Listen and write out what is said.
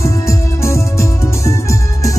(no speech)